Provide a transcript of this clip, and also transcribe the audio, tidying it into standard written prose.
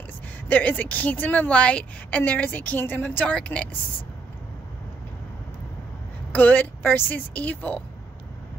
There is a kingdom of light and there is a kingdom of darkness. Good versus evil.